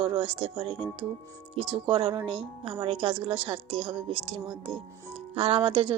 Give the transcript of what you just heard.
আসতে পারে, কিন্তু কিছু করারও নেই, আমার এই কাজগুলো সারতেই হবে বৃষ্টির মধ্যে। আর আমাদের।